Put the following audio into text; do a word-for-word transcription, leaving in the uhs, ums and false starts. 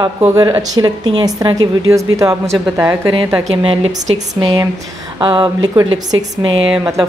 आपको अगर अच्छी लगती हैं इस तरह की वीडियोस भी तो आप मुझे बताया करें, ताकि मैं लिपस्टिक्स में, लिक्विड लिपस्टिक्स में, मतलब।